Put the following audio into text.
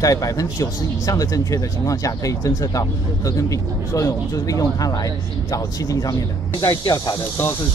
在90%以上的正确的情况下，可以侦测到褐根病，所以我们就利用它来找栖地上面的。在调查的时候是。